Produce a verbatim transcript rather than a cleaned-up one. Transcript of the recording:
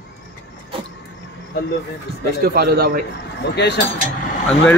Best falooda Bhai. Location. Angal.